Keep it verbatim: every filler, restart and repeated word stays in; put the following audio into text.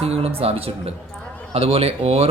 കളും സ്ഥാപിച്ചിട്ടുണ്ട്. അതുപോലെ ഓരോ.